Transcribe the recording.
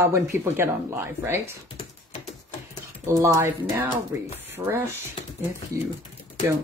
When people get on live, right? Live now, refresh if you don't.